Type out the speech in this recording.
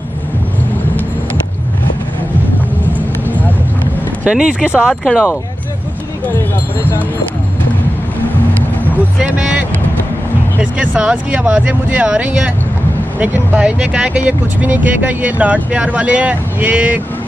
सनी इसके साथ खड़ा हो। कुछ नहीं करेगा, परेशान नहीं होना। गुस्से में इसके सांस की आवाज़ें मुझे आ रही हैं, लेकिन भाई ने कहा है कि ये कुछ भी नहीं कहेगा, ये लाड प्यार वाले हैं, ये।